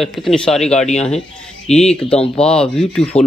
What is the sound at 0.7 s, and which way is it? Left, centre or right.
Speech, left.